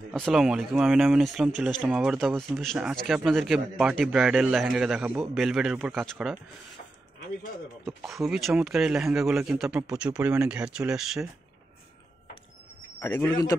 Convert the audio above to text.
আসসালামু আলাইকুম, আমি নামিন ইসলাম চলে আসলাম আবার তাবাসসুম ফ্যাশন। আজকে আপনাদেরকে পার্টি ব্রাইডাল লেহেঙ্গা দেখাবো, বেলভেটের উপর কাজ করা। তো খুবই চমৎকার এই লেহেঙ্গাগুলো কিন্তু আপনার প্রচুর পরিমাণে ঘের চলে আসছে। আর এগুলো কিন্তু।